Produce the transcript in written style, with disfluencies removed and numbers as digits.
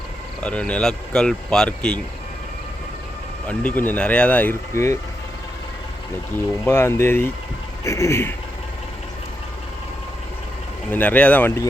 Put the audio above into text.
ஒரு நிலக்கல் பார்க்கிங். வண்டி கொஞ்சம் நிறையா தான் இருக்குது. இன்றைக்கி 9ஆம் தேதி, நிறையா தான் வண்டிங்க.